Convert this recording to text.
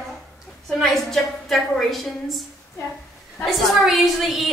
Some nice decorations. Yeah. This is where we usually eat.